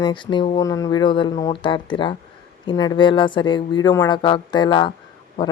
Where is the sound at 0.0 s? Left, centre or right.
Centre.